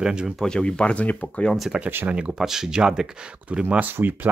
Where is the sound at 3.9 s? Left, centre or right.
Right.